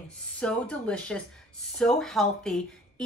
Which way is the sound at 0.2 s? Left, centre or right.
Centre.